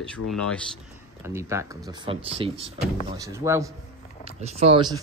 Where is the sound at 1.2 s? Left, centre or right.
Centre.